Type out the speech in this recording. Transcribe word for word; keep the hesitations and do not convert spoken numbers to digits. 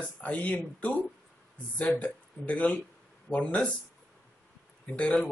I into z. Integral one is integral.